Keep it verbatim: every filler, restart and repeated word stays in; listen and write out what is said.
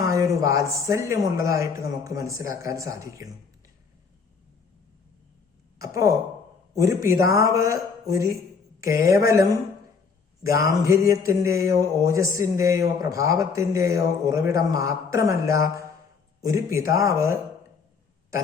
ആയൊരു വാത്സല്യമുള്ളതായിട്ട് നമുക്ക് മനസ്സിലാക്കാൻ സാധിക്കുന്നു. അപ്പോ ഒരു പിതാവ് ഒരു കേവലം ഗാംഭീര്യത്തിന്റെയോ ഓജസ്സിന്റെയോ പ്രഭാവത്തിന്റെയോ ഉറവിടം മാത്രമല്ല, ഒരു പിതാവ്.